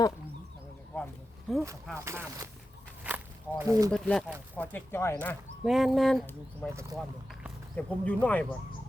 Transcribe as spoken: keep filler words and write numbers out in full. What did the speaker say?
สมัยแต่ก่อน ฮะ สภาพน้ำพอ มีเบิดละ พอพอเจ๊กจ้อยนะ แม่นแม่น อยู่สมัยแต่ก่อนเลยแต่ผมอยู่น้อยป่ะ.